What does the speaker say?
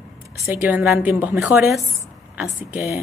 Sé que vendrán tiempos mejores, así que.